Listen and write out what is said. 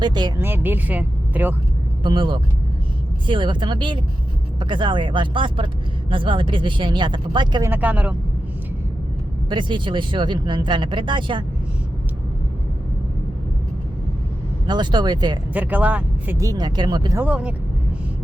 Робити не більше трьох помилок. Сіли в автомобіль, показали ваш паспорт, назвали прізвище, ім'я та по батькові на камеру, пересвідчили, що вімкнена нейтральна передача, налаштовуєте дзеркала, сидіння, кермо, підголовник.